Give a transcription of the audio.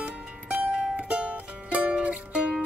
(no speech)